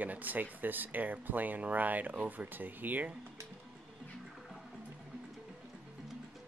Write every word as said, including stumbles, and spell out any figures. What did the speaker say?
Gonna take this airplane ride over to here.